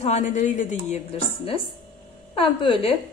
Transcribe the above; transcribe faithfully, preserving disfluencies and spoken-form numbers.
Taneleriyle de yiyebilirsiniz. Ben böyle.